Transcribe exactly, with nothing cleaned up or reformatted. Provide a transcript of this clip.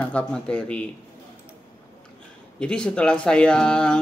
Menangkap materi. Jadi setelah saya